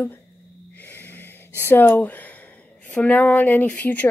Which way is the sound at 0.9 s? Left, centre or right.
Left.